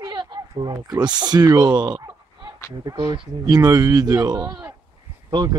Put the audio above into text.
Класс. Красиво. Я такого еще не И на видео. Только.